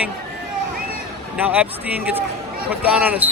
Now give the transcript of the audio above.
Now Epstein gets put down on his